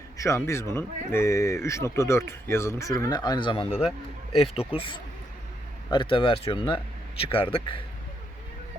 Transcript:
Şu an biz bunun 3.4 yazılım sürümüne, aynı zamanda da F9 harita versiyonuna çıkardık.